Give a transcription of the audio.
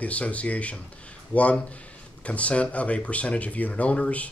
The association. One, consent of a percentage of unit owners.